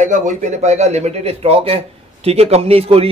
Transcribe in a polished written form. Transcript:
आएगा वही पहले पाएगा, लिमिटेड स्टॉक है, ठीक है। कंपनी इसको।